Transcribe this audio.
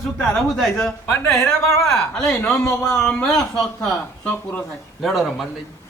શું તારે શું થાય છે? પણ હેરા બાળવા. અલે એનો મોબાઈલ આમ શોખ પૂરો થાય. લેડો રમવા લઈ.